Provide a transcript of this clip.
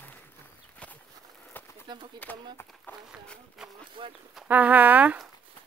Está un poquito más fuerte. Ajá.